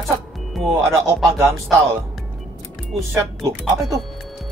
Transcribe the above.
Set. Wow, ada Opa Gamstal. Buset, loh, apa itu?